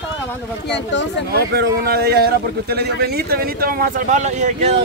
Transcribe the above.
Y entonces. No, pero una de ellas era porque usted le dijo, venite, venite, vamos a salvarla. Y se queda.